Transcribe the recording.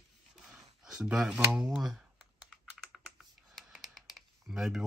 That's the Backbone 1. Maybe.